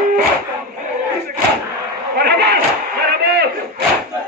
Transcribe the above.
Marhaba, marhaba.